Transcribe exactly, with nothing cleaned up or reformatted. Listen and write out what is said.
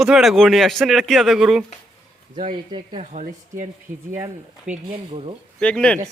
প্রথমে একটা গরু নিয়ে আসছেন, এটা কি জাতের গরু? জয়, এটা একটা Holstein Friesian pregnant গরু। প্রেগনেন্ট?